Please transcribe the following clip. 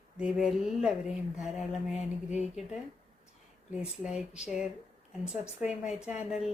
ദൈവം എല്ലാവരെയും ധാരാളമായി അനുഗ്രഹിക്കട്ടെ. Please like, share and subscribe my channel.